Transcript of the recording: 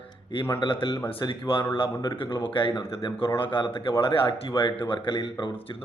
ഈ മണ്ഡലത്തിൽ മത്സരിക്കുവാനുള്ള മുന്നൊരുക്കങ്ങളുമൊക്കെയായി നടത്തി. അദ്ദേഹം കൊറോണ കാലത്തൊക്കെ വളരെ ആക്റ്റീവായിട്ട് വർക്കലയിൽ പ്രവർത്തിച്ചിരുന്നു.